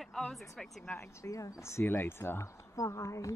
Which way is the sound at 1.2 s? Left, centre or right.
Left.